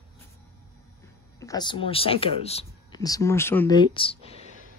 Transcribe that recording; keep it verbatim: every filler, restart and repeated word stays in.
Got some more Senkos and some more swim baits.